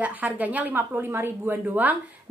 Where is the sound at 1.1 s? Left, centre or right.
Right.